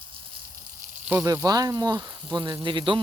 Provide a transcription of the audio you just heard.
Поливаємо, бо невідомо.